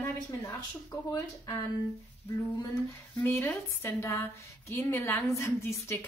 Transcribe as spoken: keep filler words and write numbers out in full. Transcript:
Dann habe ich mir Nachschub geholt an Blumenmädels, denn da gehen mir langsam die Sticker.